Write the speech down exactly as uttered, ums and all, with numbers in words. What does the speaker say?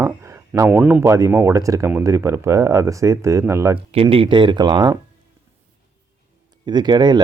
நான் ஒன்றும் பாதியமாக உடைச்சிருக்கேன் முந்திரி பருப்பை. அதை சேர்த்து நல்லா கிண்டிக்கிட்டே இருக்கலாம். இதுக்கிடையில்.